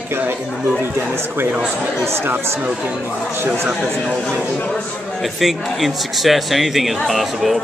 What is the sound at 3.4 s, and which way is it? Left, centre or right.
Speech, right.